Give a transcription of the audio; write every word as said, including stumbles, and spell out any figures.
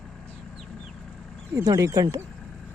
ಇದು ನೋಡಿ ಗಂಟು.